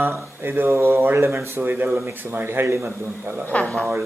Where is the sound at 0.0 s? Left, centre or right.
Right.